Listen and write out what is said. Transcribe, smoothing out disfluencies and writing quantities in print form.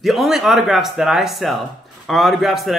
The only autographs that I sell are autographs that